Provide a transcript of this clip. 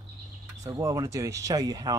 So what I want to do is show you how